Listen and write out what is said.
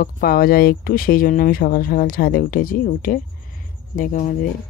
পাওয়া যায় একটু, সেই জন্য আমি সকাল সকাল ছাদে উঠেছি। উঠে দেখো আমাদের।